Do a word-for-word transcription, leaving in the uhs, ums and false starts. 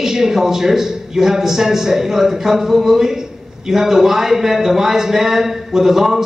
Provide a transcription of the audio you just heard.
Asian cultures, you have the sensei. You know, like the Kung Fu movies? You have the wise man, the wise man with the long